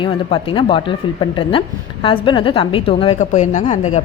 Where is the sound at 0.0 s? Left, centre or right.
Left.